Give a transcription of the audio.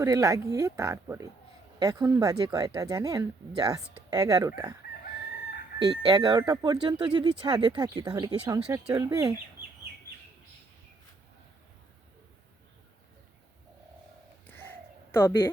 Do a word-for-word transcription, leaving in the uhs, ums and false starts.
করে লাগিয়ে তারপরে। এখন বাজে কয়টা জানেন? জাস্ট এগারোটা। এই এগারোটা পর্যন্ত যদি ছাদে থাকি তাহলে কি সংসার চলবে? তবে।